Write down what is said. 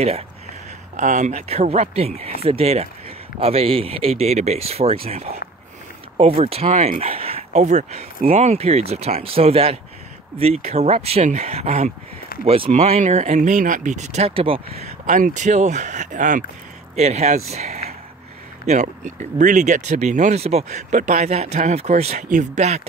Corrupting the data of a database, for example, over time, over long periods of time, so that the corruption was minor and may not be detectable until it has, really get to be noticeable. But by that time, of course, you've backed